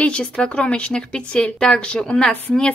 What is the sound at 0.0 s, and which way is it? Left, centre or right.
A woman's voice, left.